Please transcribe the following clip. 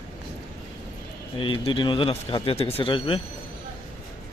এই দুটি নৌযান আজকে হাতিয়া থেকে ছেড়ে আসবে।